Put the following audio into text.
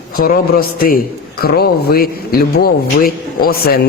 Хоробрости, крови, любови, осени.